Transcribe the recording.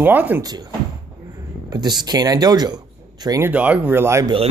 Want them to. But this is K9 Dojo. Train your dog, reliability.